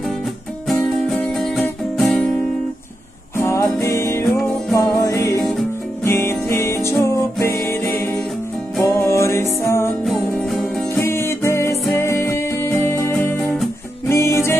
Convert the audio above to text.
হাতে ও পায়ে গেঁথেছ পেরে বর্ষা কুক্ষি দেশে। নিজে।